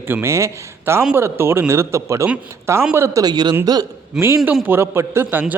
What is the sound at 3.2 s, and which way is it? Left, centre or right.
Speech, right.